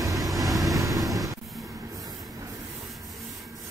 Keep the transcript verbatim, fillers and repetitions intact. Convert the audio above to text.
(no speech)